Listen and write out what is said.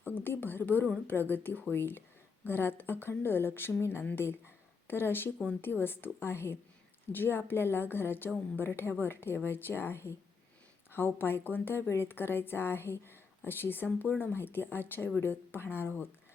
अगदी भरभरून प्रगती होईल, घरात अखंड लक्ष्मी नांदेल. तर अशी कोणती वस्तू आहे जी आपल्याला घराच्या उंबरठ्यावर ठेवायची आहे, हा उपाय कोणत्या वेळेत करायचा आहे, अशी संपूर्ण माहिती आजच्या व्हिडिओत पाहणार आहोत.